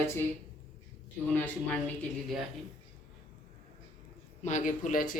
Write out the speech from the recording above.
ठेवून अशी मांडणी केलेली आहे. मागे फुलाचे.